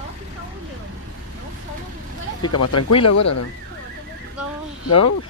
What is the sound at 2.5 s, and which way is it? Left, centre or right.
Speech, left.